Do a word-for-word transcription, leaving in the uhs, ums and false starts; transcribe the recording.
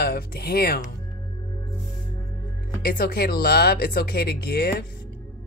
Damn. It's okay to love. It's okay to give.